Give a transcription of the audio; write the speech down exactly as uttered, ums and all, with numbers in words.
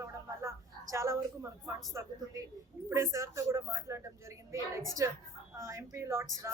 అవడం వల్ల చాలా వరకు మనకు ఫండ్స్ తగ్గుతుంది. ఇప్పుడే సార్తో కూడా మాట్లాడడం జరిగింది. Next MP LADS.